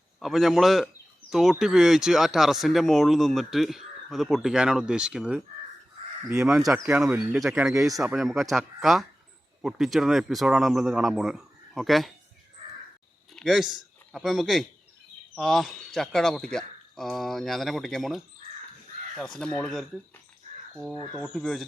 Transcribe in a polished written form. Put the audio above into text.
അപ്പോൾ നമ്മൾ തോട്ടി ഉപയോഗിച്ച് ആ ടെറസിന്റെ മുകളിൽ നിന്നിട്ട് അത് പൊട്ടിക്കാനാണ് ഉദ്ദേശിക്കുന്നത്. ഭീമൻ ചക്കയാണ്, വലിയ ചക്കയാണ് ഗൈസ്. അപ്പോൾ നമുക്ക് ആ ചക്ക പൊട്ടിച്ചിടുന്ന എപ്പിസോഡാണ് നമ്മളിന്ന് കാണാൻ പോണത്. ഓക്കെ ഗൈസ്, അപ്പോൾ നമുക്കേ ആ ചക്കട പൊട്ടിക്കാം. ഞാൻ തന്നെ പൊട്ടിക്കാൻ പോണ്. ടെറസിന്റെ മുകളിൽ കയറിയിട്ട് തോട്ടി ഉപയോഗിച്ചിട്ട്.